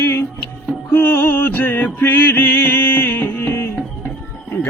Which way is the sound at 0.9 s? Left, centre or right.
Left.